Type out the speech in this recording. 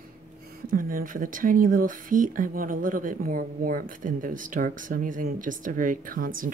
And then for the tiny little feet, I want a little bit more warmth in those darks, so I'm using just a very concentrated.